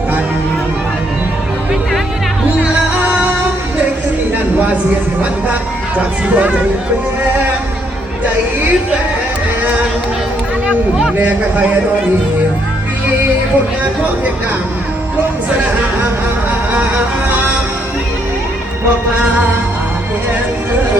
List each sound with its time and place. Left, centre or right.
6.3 s a man's voice: right
11.2 s a man's voice: right